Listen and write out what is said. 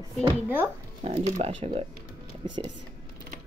Não, de baixo agora. Dá licença.